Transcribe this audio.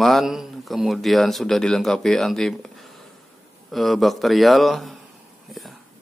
Kemudian sudah dilengkapi anti bakterial ya.